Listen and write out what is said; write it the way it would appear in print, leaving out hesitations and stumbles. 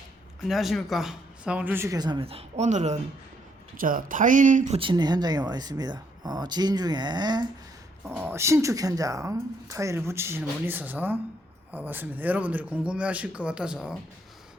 안녕하십니까, 상훈주식회사입니다. 오늘은 타일 붙이는 현장에 와 있습니다. 지인 중에 신축 현장 타일을 붙이시는 분이 있어서 와봤습니다. 여러분들이 궁금해 하실 것 같아서.